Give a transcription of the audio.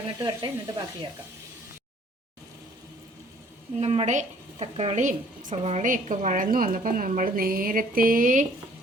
എന്നിട്ട് വരട്ടെ, എന്നിട്ട് ബാക്കി ചേർക്കാം. നമ്മുടെ തക്കാളിയും സവാളയൊക്കെ വഴന്നു വന്നപ്പോൾ നമ്മൾ നേരത്തെ